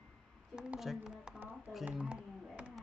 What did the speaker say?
Chứng minh có từ Checking. 2002.